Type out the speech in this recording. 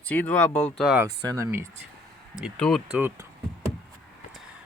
Ці два болта, все на місці. І тут, тут.